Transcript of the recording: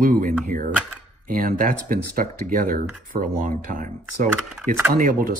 Glue in here, and that's been stuck together for a long time. So it's unable to